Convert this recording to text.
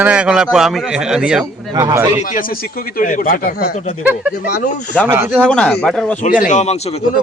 না, এখন আমি নিজের ইতিহাসের শিক্ষকই তৈরি করছে। কতটা দেবো? যে মানুষ দাও না, দিতে থাকো না, বাটার অসুবিধা নেই। মাংস।